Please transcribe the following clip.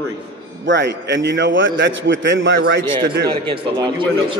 Right, and you know what? That's within my rights to do. Not against the law.